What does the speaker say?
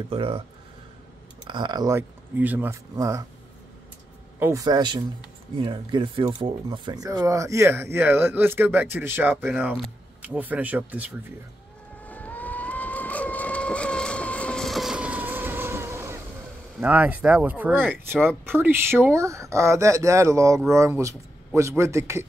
But I like using my old-fashioned, you know, get a feel for it with my fingers. So yeah, let's go back to the shop and we'll finish up this review. Nice, that was pretty. All right, so I'm pretty sure that Datalog run was with the